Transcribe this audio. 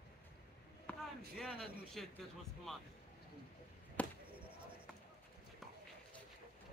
مزيان هاد المشادات وسط الماء.